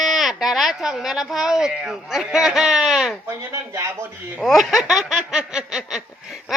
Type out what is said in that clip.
ด ดาราช่องแม่ลำเภา เพราะฉะนั้นยาบ่ดี โอ้ ม